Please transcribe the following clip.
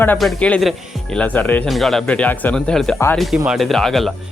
Card update ಕೇಳಿದರೆ, ಇಲ್ಲ sir, ration card update ಯಾಕೆ ಸರ್ ಅಂತ ಹೇಳ್ತಾರೆ. ಆ ರೀತಿ ಮಾಡಿದರೆ ಆಗಲ್ಲ.